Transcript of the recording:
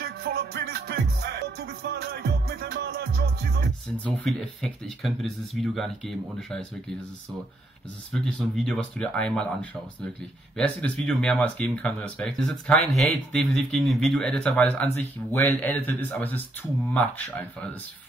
Voller Penis-Pics. Du bist Fahrer, Job mit einem Malerjob. Es sind so viele Effekte, ich könnte mir dieses Video gar nicht geben, ohne Scheiß, wirklich. Das ist wirklich so ein Video, was du dir einmal anschaust, wirklich. Wer sich das Video mehrmals geben kann, Respekt. Das ist jetzt kein Hate definitiv gegen den Video-Editor, weil es an sich well edited ist, aber es ist too much einfach. Es ist